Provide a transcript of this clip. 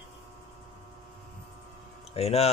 Ayun na.